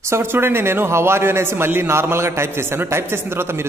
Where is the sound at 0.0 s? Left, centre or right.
Right.